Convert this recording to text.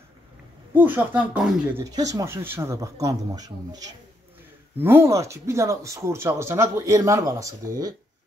Bu uşaqdan qan gedir. Keç maşının içinə də bax, qandır maşının içi. Nə olar ki, bir dənə skor çağırsan, nədir bu erməni balasıdır?